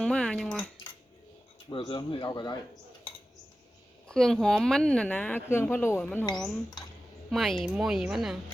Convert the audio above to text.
มายังวะ เบอร์เครื่องให้เอาก็ได้ เครื่องหอมมันน่ะนะ เครื่องพะโล้มันหอม ไหม้หม้อยมันน่ะ